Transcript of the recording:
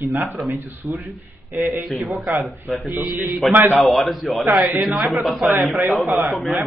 Que naturalmente surge é equivocada. Mas a questão é o seguinte, pode ficar horas e horas. Tá, não é para tu falar, é para eu falar. Não é.